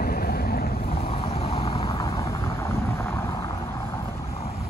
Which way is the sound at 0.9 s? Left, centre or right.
Left.